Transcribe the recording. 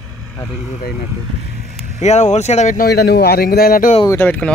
ఆ రింగు తగినట్టు. ఇక హోల్సేల్ పెట్టినావు, ఇక్కడ నువ్వు ఆ రింగు తగినట్టు ఇట్లా పెట్టుకున్నావు.